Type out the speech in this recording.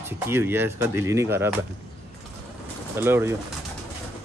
छिक्की हुई है, इसका दिल ही नहीं कर रहा बहन। चलो उड़ियो।